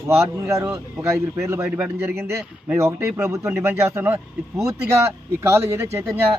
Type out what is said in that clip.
Warden గారు ఒక 5 పేర్లు బయట పెట్టడం జరిగింది. మేము ఒకటి ప్రభుత్వం డిమాండ్ చేస్తున్నాం, ఇది పూర్తిగా ఈ కాలేజ్ ఏదైతే చైతన్య